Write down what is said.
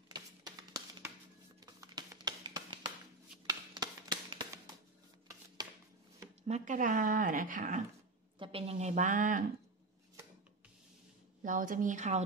มกรานะคะ จะเป็นยังไงบ้าง เราจะมีข่าว